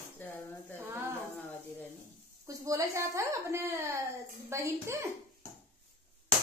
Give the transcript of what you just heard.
हाँ। कुछ बोले चाहत है अपने बहन के?